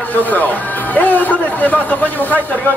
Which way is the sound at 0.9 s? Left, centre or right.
Left.